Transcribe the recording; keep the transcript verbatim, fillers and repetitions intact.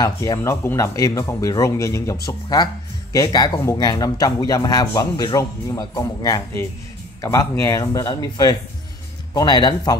Thì em nó cũng nằm im, nó không bị rung như những dòng sub khác. Kể cả con một nghìn năm trăm của Yamaha vẫn bị rung, nhưng mà con một nghìn thì các bác nghe nó mới đánh mới phê. Con này đánh phòng.